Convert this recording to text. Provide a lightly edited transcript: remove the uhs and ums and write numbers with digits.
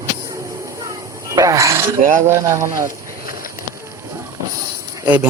দেওয়া যায় না এখন আর। এই।